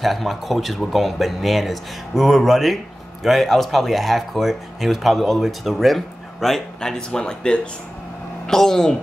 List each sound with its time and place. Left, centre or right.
0.0 s speech: centre